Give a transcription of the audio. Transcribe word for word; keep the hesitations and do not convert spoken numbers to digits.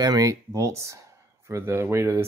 M eight bolts for the weight of this.